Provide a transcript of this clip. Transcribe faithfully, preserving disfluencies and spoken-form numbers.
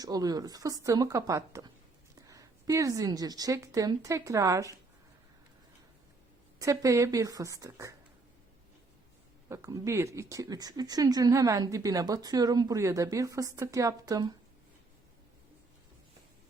Oluyoruz. Fıstığımı kapattım. Bir zincir çektim. Tekrar tepeye bir fıstık. Bakın bir, iki, üç. Üçüncünün hemen dibine batıyorum. Buraya da bir fıstık yaptım.